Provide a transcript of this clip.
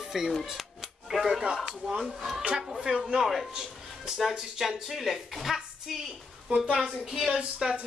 Field. We'll go up to one. Chapelfield, Norwich. It's noticed Gen 2 lift. Capacity 1,000 kilos, 30.